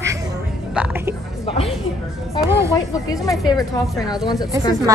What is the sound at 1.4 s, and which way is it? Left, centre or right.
Speech, centre.